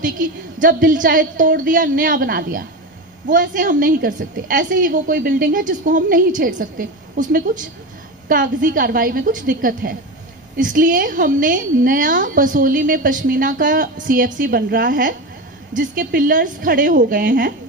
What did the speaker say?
कि जब दिल चाहे तोड़ दिया, नया बना दिया, वो ऐसे हम नहीं कर सकते। ऐसे ही वो कोई बिल्डिंग है जिसको हम नहीं छेड़ सकते, उसमें कुछ कागजी कार्रवाई में कुछ दिक्कत है, इसलिए हमने नया बसोली में पश्मीना का CFC बन रहा है जिसके पिलर्स खड़े हो गए हैं।